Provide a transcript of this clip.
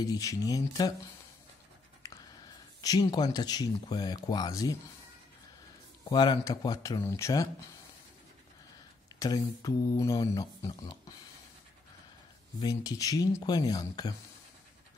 16 niente, 55 quasi, 44 non c'è, 31 no, no, no, 25 neanche.